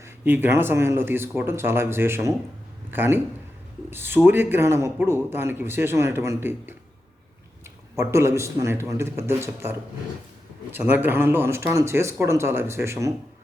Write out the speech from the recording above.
ఈ గ్రహణ సమయంలో తీసుకోవటం చాలా విశేషము. కానీ సూర్యగ్రహణం అప్పుడు దానికి విశేషమైనటువంటి పట్టు లభిస్తుంది అనేటువంటిది పెద్దలు చెప్తారు. చంద్రగ్రహణంలో అనుష్ఠానం చేసుకోవడం చాలా విశేషము.